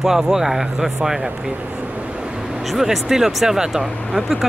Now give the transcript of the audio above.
Pas avoir à refaire après. Je veux rester l'observateur, un peu comme